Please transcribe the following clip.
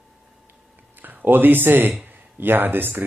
O dice, ya.